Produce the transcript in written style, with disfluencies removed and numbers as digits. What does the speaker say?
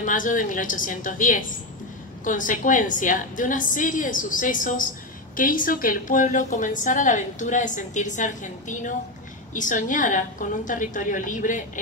Mayo de 1810, consecuencia de una serie de sucesos que hizo que el pueblo comenzara la aventura de sentirse argentino y soñara con un territorio libre.